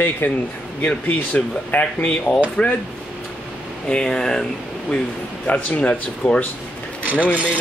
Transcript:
Can get a piece of Acme Allthread, and we've got some nuts, of course, and then we made